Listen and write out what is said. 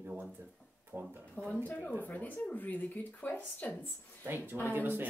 Maybe one to ponder. Ponder over. These are really good questions. Right, do you want to give us the